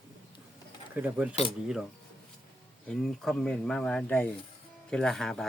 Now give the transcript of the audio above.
คือถ้าเพิ่นโชคดีดอก เห็นคอมเมนต์มาว่าได้เทื่อละ5 บาท